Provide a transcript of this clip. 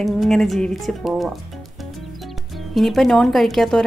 എങ്ങനെ ജീവിച്ച് പോവാം. ഇനിയിപ്പോൾ നോൺ കഴിക്കാത്തവർ.